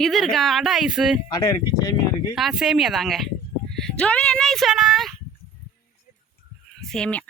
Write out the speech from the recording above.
இது இருக்கா? அடை ஐஸு. அடை இருக்கு, சேமியா இருக்கு. ஆ, சேமியா தாங்க. ஜோவின், என்ன ஐஸ் வேணாம்? சேமியா.